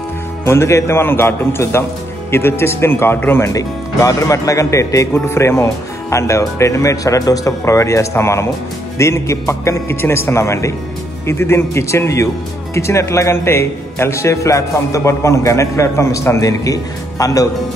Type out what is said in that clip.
ముందుకైతే మనం gourd room చూద్దాం. ఇది వచ్చేసి దీని గార్డ్ రూమ్ అండి. Gourd room ఎట్లాగంటే teakwood frame and readymade shutter డోర్స్తో provide చేస్తాం మనము. దీనికి పక్కన కిచెన్ ఇస్తున్నామండి. ఇది దీని kitchen view. Kitchen ఎట్లాగంటే L shape ప్లాట్ఫామ్తో పాటు మనం గ్రానైట్ ప్లాట్ఫామ్ ఇస్తాం దీనికి. అండ్.